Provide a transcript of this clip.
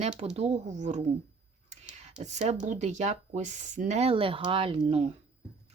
Не по договору. Це буде якось нелегально.